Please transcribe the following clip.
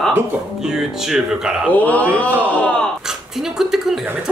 どっから？ YouTube から。おー。勝手に送ってくんのやめと。